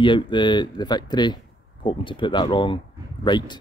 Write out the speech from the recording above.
Out the victory, hoping to put that wrong right.